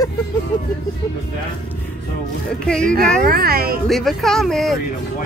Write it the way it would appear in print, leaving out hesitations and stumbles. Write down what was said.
Okay, you guys. All right. Leave a comment.